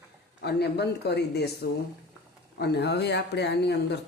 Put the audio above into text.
અને બંધ કરી દેશું. અને હવે આપણે આની અંદર